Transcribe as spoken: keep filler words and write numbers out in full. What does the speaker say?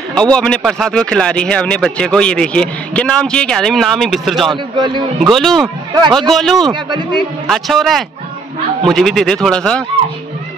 और वो अपने प्रसाद को खिला रही है अपने बच्चे को। ये देखिए क्या नाम चाहिए, क्या नाम ही बिस्तर जॉन गोलू गोलू और गोलू अच्छा हो रहा है, मुझे भी दे दे थोड़ा सा।